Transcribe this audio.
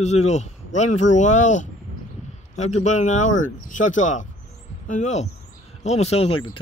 It'll run for a while. After about an hour, it shuts off. I know. It almost sounds like the